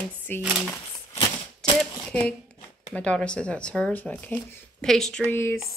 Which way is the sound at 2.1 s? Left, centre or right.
Centre.